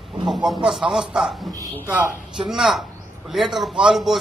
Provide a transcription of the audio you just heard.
ఒక గొప్ప సంస్థ, ఒక చిన్న లీటర్ పాలు పోసి.